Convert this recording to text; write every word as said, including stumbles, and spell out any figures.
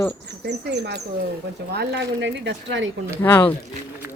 Fencing మాకు కొంచెం వాళ్ళలాగా ఉండండి, డస్ట్ రానియకుండా. అవును.